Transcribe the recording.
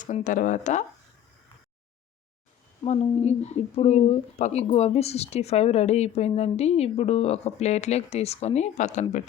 తర్వాత మనం ఇప్పుడు ఈ గోబీ 65 రెడీ అయిపోయిందండి. ఇప్పుడు ఒక ప్లేట్లోకి తీసుకొని పక్కన పెట్టు.